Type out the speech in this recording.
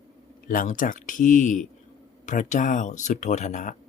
หลังจากที่ พระเจ้าสุทโธทนะ